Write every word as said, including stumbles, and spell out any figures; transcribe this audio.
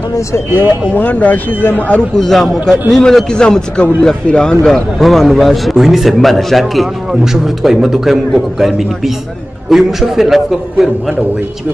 None se reba umuhanda washizemo ari ukuzamuka, n'imodoka izamutse ikaburira feri ahangaha aho abantu bashize. Uyu ni Nsabimana Jacques, umushoferi utwaye imodoka yo mu bwoko bwa minibisi. Uyu mushoferi aravuga ko kubera umuhanda wa Huye Kibeho.